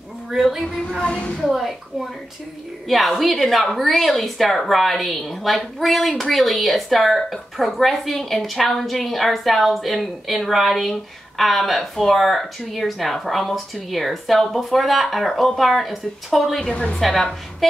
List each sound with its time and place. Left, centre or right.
0.3 s speech: centre
16.7 s a woman's voice: centre
17.0 s speech: centre